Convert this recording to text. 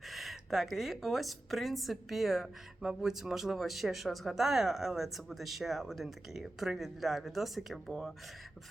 Так, і ось, в принципі, мабуть, можливо, ще що згадаю, але це буде ще один такий привід для відосиків, бо.